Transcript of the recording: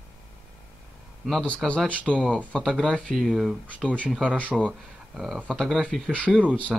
Надо сказать, что фотографии, что очень хорошо, фотографии хэшируются.